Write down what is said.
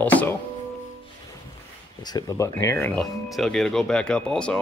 Also, just hit the button here and the tailgate will go back up also.